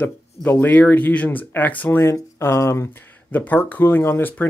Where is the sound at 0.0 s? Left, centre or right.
Left.